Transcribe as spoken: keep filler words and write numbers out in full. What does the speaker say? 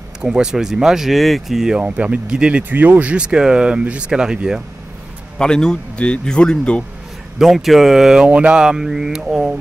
Qu'on voit sur les images et qui ont permis de guider les tuyaux jusqu'à jusqu'à la rivière. Parlez-nous des, du volume d'eau. Donc euh, on a, on,